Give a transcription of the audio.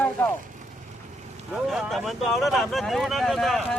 તમને તો આવડે ને, અમને જેવું ના કરતા.